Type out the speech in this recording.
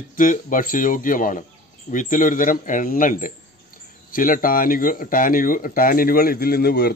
വിത്ത് ഭക്ഷ്യയോഗ്യമാണ്. വിത്തിലൊരുതരം എണ്ണ ഉണ്ട്. ചില ടാനിനുകൾ ഇതിൽ നിന്ന്.